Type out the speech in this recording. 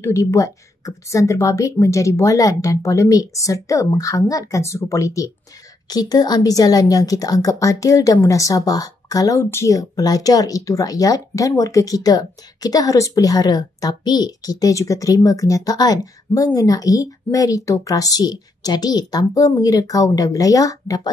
Itu dibuat, keputusan terbabit menjadi bualan dan polemik serta menghangatkan suhu politik. Kita ambil jalan yang kita anggap adil dan munasabah. Kalau dia, pelajar itu rakyat dan warga kita, kita harus pelihara. Tapi kita juga terima kenyataan mengenai meritokrasi. Jadi tanpa mengira kaum dan wilayah, dapat